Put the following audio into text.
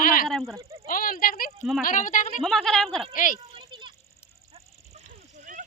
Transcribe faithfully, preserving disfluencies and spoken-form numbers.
મમા કરે એમ કરો. ઓમ આમ તાક દે. મમા કરે, મમા કરે એમ કરો. એ.